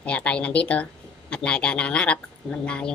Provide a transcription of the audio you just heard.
Kaya tayo nandito at nangangarap na yung